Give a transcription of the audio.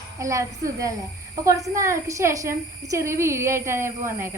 എല്ലാവർക്കും സുഖമല്ലേ? അപ്പോൾ കുറച്ച് നാൾക്ക് ശേഷം ഒരു ചെറിയ വീഡിയോ ആയിട്ടാണ് ഞാൻ ഇപ്പോൾ വന്നേക്കുന്നത്.